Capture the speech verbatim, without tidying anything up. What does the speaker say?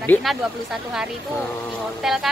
Karantina dua puluh satu hari itu di hotel kan.